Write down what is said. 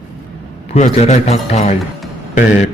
เพื่อจะได้ทักทาย แต่